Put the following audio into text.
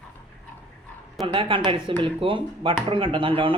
നമ്മുടെ കണ്ടൻസ് മിൽക്കും ബട്ടറും കണ്ടോ നല്ലോണം.